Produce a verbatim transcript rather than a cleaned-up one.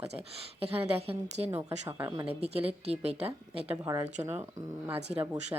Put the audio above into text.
যায়। এখানে দেখেন যে নৌকা সকাল মানে বিকেলের টিপ, এটা এটা ভরার জন্য মাঝিরা বসে।